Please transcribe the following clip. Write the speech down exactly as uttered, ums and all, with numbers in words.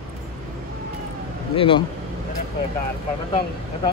นี่เนาะ ไม่ได้เปิดด่านมันก็ต้องมันต้อง